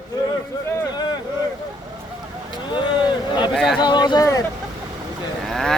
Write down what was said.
Sabi sa asawa ko, sir. Yan.